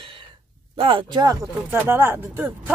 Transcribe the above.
Đó, cho của tụi ta đó là tụi.